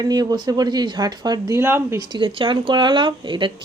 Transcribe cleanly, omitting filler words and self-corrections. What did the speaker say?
নিয়ে বসে পড়েছি, ঝাঁটফাট দিলাম, বৃষ্টিকে চান করালাম। এটা।